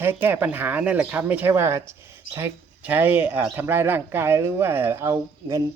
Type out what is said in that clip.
แก้ปัญหานั่นแหละครับ ไม่ใช่ว่าใช้ทำร้ายร่างกายหรือว่าเอาเงิน